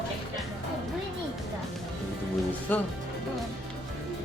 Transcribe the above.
문이 있어. 여기도 문 있어? 응.